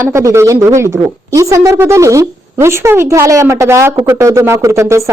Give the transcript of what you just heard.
ಸ್ಥಾನದಲ್ಲಿದೆ ಎಂದು ಹೇಳಿದರು. ಈ ಸಂದರ್ಭದಲ್ಲಿ ವಿಶ್ವವಿದ್ಯಾಲಯ ಮಟ್ಟದ ಕುಕ್ಕುಟೋದ್ಯಮ ಕುರಿತಂತೆ.